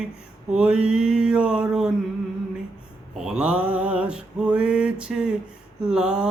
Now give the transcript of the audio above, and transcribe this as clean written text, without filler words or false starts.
ওই অরণ্যে পলাশ হয়েছে।